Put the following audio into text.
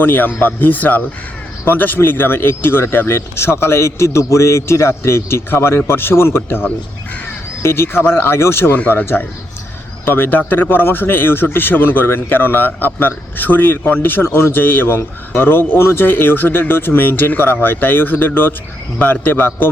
Ammonium বা ভিসরাল 50 মিলিগ্রামের একটি করে ট্যাবলেট সকালে একটি, দুপুরে একটি, রাত্রে একটি খাবারের পর সেবন করতে হবে। এটি খাবারের আগেও সেবন করা যায়, তবে ডাক্তারের পরামর্শ নিয়ে এই ওষুধটি সেবন করবেন, কেননা আপনার শরীরের কন্ডিশন অনুযায়ী এবং রোগ অনুযায়ী এই ওষুধের ডোজ মেনটেন করা হয়। তাই এই ওষুধের ডোজ বাড়তে বা কমতে।